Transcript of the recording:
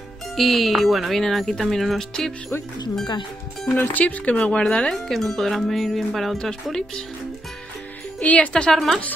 Y bueno, vienen aquí también unos chips. Uy, que se me cae. Unos chips que me guardaré, que me podrán venir bien para otras pulips. Y estas armas.